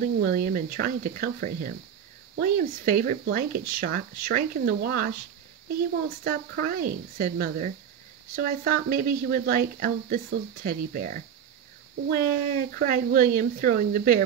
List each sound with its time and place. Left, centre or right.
0.0 s speech: right
6.2 s speech: right